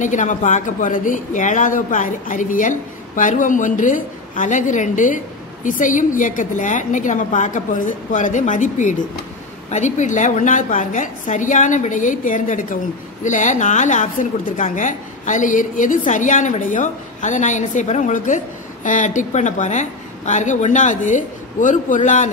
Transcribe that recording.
இன்னைக்கு நம்ம பார்க்க போகிறது ஏழாவது வகுப்பு அறிவியல் பருவம் 1 அலகு 2 இசையும் இயக்கத்தில் இன்னைக்கு நம்ம பார்க்க போகிறது மதிப்பீடு. மதிப்பீடில் ஒன்றாவது பாருங்க, சரியான விடையை தேர்ந்தெடுக்கவும். இதில் 4 ஆப்ஷன் கொடுத்துருக்காங்க. அதில் எது சரியான விடையோ அதை நான் என்ன செய்ய போகிறேன், உங்களுக்கு டிக் பண்ண போகிறேன். பாருங்க, ஒன்றாவது ஒரு பொருளான